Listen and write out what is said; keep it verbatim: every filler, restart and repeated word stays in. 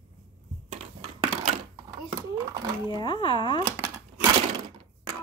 This one? Yeah.